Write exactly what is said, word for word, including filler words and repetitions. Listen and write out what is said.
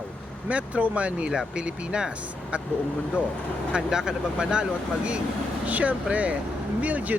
Metro Manila, Pilipinas at buong mundo. Handa ka na bang manalo at maging, syempre, millionaire?